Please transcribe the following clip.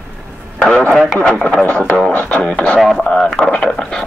Crew, thank you. If we could place the doors to disarm and cross-check, please.